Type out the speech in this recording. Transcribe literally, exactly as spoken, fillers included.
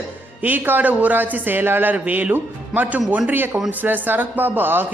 ஈக்காடு ஊராட்சி செயலாளர் வேலு மற்றும் ஒன்றிய கவுன்சிலர் சரத்பாபு ஆகியோர்.